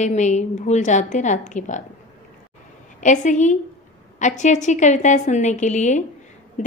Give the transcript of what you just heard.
में भूल जाते रात की बात। ऐसे ही अच्छी अच्छी कविताएं सुनने के लिए।